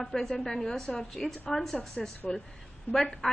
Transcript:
Present and your search is unsuccessful. But